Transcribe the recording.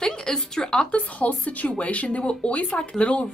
Thing is, throughout this whole situation, there were always like little